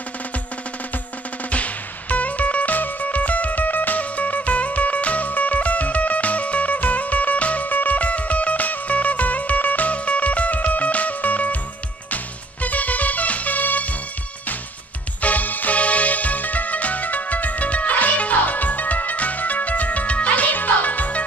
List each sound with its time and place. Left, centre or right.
1.5 s music: left
12.6 s music: left
15.2 s music: left